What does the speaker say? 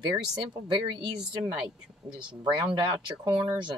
Very simple, very easy to make. Just round out your corners.